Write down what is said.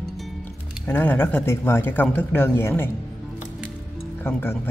Phải nói là rất là tuyệt vời cho công thức đơn giản này, không cần phải.